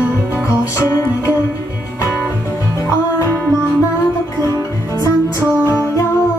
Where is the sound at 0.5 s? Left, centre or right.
Left.